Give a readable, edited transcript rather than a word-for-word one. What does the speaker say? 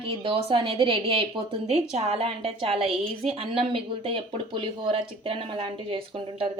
ఈ దోశ అనేది రెడీ అయిపోతుంది. చాలా అంటే చాలా ఈజీ. అన్నం మిగిలితే ఎప్పుడు పులిహోర, చిత్రాన్నం అలాంటివి చేసుకుంటుంటారు.